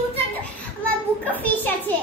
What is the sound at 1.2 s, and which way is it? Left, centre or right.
Speech, centre.